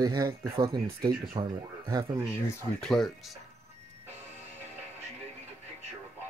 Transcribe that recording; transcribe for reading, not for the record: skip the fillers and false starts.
They hacked the fucking State Department. Half of them used to be clerks. She may be the picture of